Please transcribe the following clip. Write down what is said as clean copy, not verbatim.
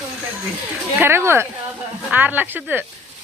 ಕರಗು 6 ಲಕ್ಷದ.